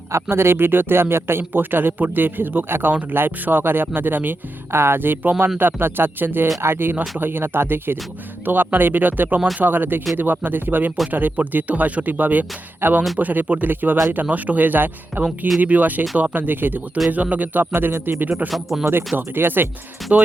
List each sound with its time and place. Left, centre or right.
0.3 s speech: right
4.7 s speech: right
6.6 s speech: right
8.4 s speech: right
17.1 s speech: right
17.7 s speech: right
18.4 s speech: centre
18.9 s speech: right
20.0 s speech: centre